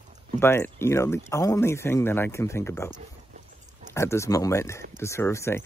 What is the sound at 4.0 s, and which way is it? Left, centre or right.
Speech, centre.